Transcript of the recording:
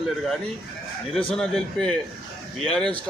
కానీ నిరసన తెలిపే బీఆర్ఎస్.